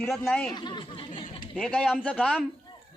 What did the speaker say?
फिरत नाही, ते काही आमचं काम.